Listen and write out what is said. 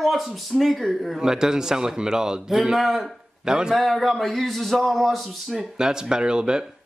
Want some sneakers. That doesn't sound like him at all. Hey man, I got my Yeezys on. Want some sneakers. That's better a little bit.